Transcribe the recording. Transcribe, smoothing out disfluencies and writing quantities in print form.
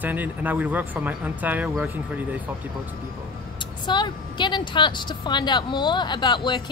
And I will work for my entire working holiday for People to People. So get in touch to find out more about working.